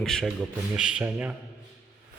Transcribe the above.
Większego pomieszczenia.